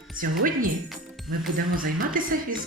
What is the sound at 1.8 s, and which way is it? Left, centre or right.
Speech, right.